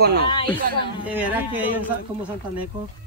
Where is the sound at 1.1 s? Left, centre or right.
Centre.